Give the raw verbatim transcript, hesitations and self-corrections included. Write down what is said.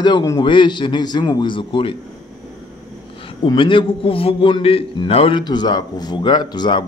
Ngo nkubeshye, sinkubwize ukuri. Umenye ko uko uvuga undi nawe ejo tuzakuvuga, tuzagu.